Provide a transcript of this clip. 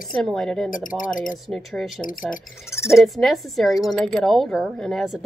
Assimilated into the body as nutrition. So, but it's necessary when they get older and as